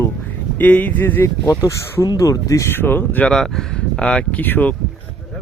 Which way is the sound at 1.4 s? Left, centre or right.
Left.